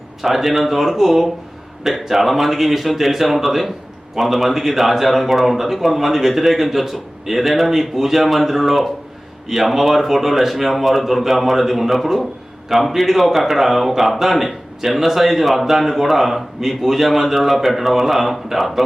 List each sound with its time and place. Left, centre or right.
0.2 s speech: centre